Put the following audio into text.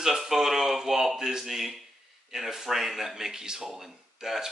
This is a photo of Walt Disney in a frame that Mickey's holding. That's